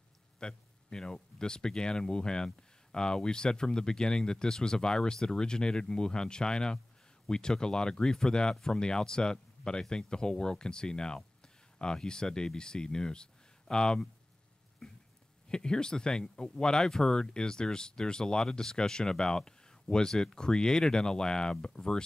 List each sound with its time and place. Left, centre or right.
0.4 s speech: centre
15.4 s speech: centre